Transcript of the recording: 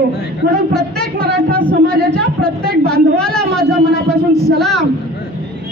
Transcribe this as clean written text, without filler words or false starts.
म्हणून प्रत्येक मराठा समाजाच्या प्रत्येक बांधवाला माझा मनापासून सलाम.